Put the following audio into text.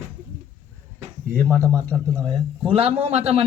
ఏ మాట మాట్లాడుతున్నావయ్యా? కులము మతం.